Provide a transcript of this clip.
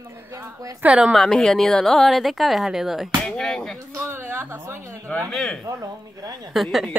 Pero mami, yo ni dolores de cabeza le doy. ¿Quién creen que? Solo le da hasta sueño de Noemí. Solo son migrañas. Sí.